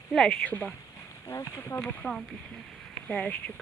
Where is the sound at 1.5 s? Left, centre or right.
Left.